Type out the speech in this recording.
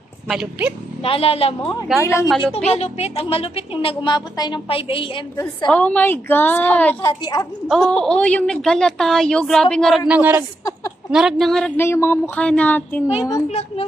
Malupit. Naalala mo? Hindi Galang lang, hindi ito malupit. Malupit. Ang malupit yung nag-umabot tayo ng 5 a.m. doon sa, Oh my God. sa Makati Avenue. Oo, yung naggala tayo. Grabe, ngarag na ngarag. Ngarag na ngarag na yung mga mukha natin. No? 5 o'clock ng